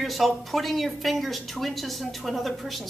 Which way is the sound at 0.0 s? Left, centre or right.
Centre.